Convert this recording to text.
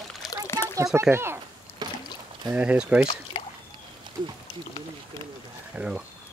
That's okay. Here's Grace. Hello.